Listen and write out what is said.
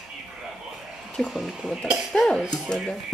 Тихонько вот так вставил и все, да.